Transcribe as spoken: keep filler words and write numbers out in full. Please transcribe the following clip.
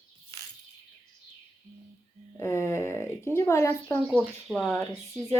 E, ikinci variant tutan qoçlar, sizə.